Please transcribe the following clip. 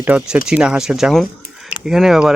এটা হচ্ছে চীনা হাঁসের জাহুন। এখানে আবার।